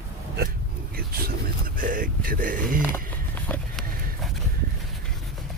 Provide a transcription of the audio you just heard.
We'll get some in the bag today.